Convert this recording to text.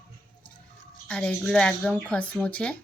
আর এগুলো একদম খসমচে।